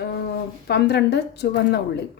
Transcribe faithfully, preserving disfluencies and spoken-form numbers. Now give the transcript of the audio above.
പന്ത്രണ്ട് ചുവന്ന ഉള്ളി.